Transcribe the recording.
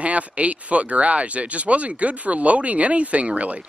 8-foot garage that just wasn't good for loading anything really.